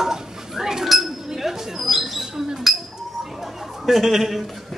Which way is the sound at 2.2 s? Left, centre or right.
Centre.